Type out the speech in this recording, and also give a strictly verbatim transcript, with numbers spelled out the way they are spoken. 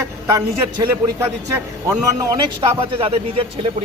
তার নিজের ছেলে পরীক্ষা দিচ্ছে। অন্যান্য অনেক স্টাফ আছে যাদের নিজের ছেলে পরীক্ষা।